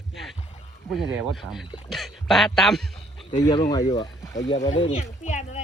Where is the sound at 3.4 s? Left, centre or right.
Centre.